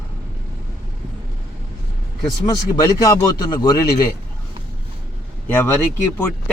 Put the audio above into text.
క్రిస్మస్కి బలి కాబోతున్న గొర్రెలు ఇవే. ఎవరికి పుట్ట.